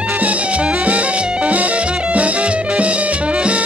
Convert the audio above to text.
(no speech)